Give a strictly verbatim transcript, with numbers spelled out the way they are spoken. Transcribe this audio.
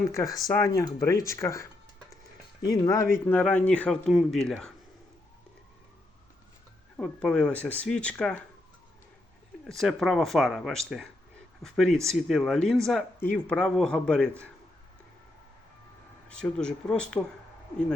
Санях, бричках і навіть на ранніх автомобілях. От палилася свічка. Це права фара, бачите. Вперед світила лінза і вправо габарит. Все дуже просто. І